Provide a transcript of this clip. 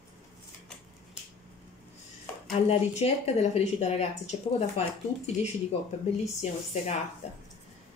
Alla ricerca della felicità, ragazzi, c'è poco da fare, tutti 10 di coppe, bellissime queste carte.